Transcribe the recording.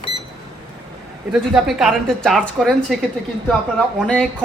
এটা যদি আপনি কারেন্টে চার্জ করেন সেক্ষেত্রে কিন্তু আপনারা অনেক।